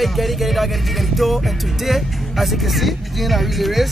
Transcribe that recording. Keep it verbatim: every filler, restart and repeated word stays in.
Getty, getty, dog, getty, getty, do. And today, as you can see, we're doing a relay race.